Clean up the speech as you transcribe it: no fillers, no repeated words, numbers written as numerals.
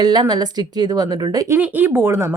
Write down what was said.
എല്ലാം നല്ല സ്റ്റിക്ക് ചെയ്ത് വന്നിട്ടുണ്ട്. ഇനി ഈ ബോൾ നമുക്ക്